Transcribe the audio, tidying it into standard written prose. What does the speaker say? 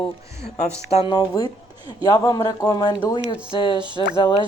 встановити. Я вам рекомендую, це ще залежить.